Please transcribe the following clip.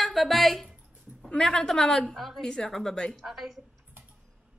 Bye-bye. Mamaya ka na tumawag. Okay. Bisa ka, bye-bye. Okay.